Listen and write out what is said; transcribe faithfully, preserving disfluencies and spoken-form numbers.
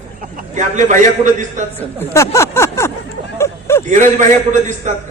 की आपले भैया कुठं दिसतात का? धीरज भैया कुठं दिसतात?